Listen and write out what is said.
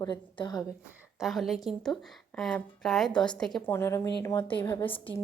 করে দিতে হবে। তাহলে কিন্তু প্রায় 10 থেকে 15 মিনিট মতো এইভাবে স্টিম।